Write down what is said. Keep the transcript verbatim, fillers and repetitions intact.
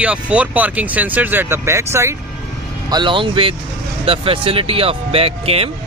Of four parking sensors at the back side, along with the facility of back cam.